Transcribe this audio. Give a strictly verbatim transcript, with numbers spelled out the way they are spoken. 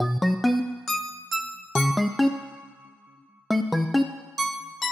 (no speech)